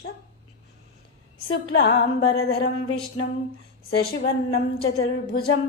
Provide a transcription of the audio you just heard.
శుక్లాంబరధరం విష్ణుం శశివర్ణం చతుర్భుజం.